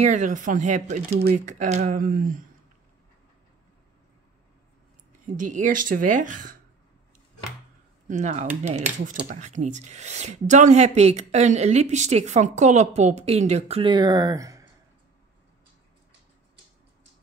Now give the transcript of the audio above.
Meerdere van heb, doe ik die eerste weg. Nou, nee, dat hoeft ook eigenlijk niet. Dan heb ik een lippenstick van Colourpop in de kleur.